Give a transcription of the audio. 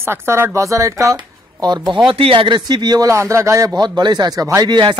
अक्सर बाजार रेट का, और बहुत ही एग्रेसिव ये वाला आंध्रा गाय है, बहुत बड़े साइज का। भाई भी है।